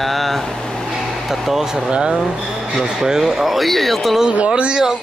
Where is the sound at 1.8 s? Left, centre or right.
Right.